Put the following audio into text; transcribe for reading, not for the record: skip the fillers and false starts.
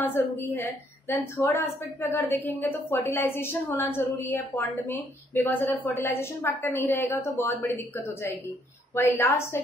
जरूरी है। Then third aspect पे अगर देखेंगे तो फर्टिलाइजेशन होना जरूरी है पॉन्ड में, because अगर फर्टिलाइजेशन फैक्टर नहीं रहेगा तो बहुत बड़ी दिक्कत हो जाएगी। वही लास्ट।